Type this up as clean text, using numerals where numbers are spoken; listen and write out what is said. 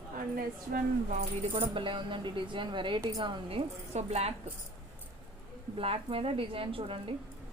And next one, wow, ఇది కూడా భలే ఉందండి. డిజైన్ వెరైటీగా ఉంది. సో బ్లాక్ మీద డిజైన్ చూడండి.